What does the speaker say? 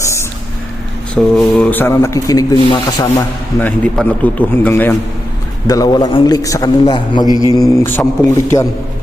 So sana nakikinig din yung mga kasama na hindi pa natuto hanggang ngayon. Dalawa lang ang leak sa kanila, magiging 10 leak yan.